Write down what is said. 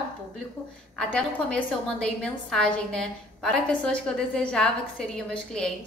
Público. Até no começo eu mandei mensagem, né, para pessoas que eu desejava que seriam meus clientes.